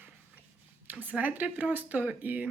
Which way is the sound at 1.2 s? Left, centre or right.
Right.